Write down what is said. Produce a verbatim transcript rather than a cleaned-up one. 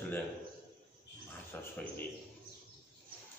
ছিলেন ভাষা সৈনিক।